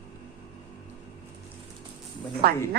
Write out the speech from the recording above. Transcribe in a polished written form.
ฝัน